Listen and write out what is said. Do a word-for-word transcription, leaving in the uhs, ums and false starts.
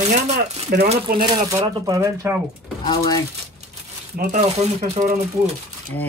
Mañana me le van a poner el aparato para ver el chavo. Ah, bueno. No trabajó el muchacho, ahora no pudo. Eh.